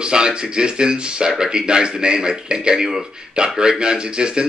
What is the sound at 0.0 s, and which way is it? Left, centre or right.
A man's voice, right.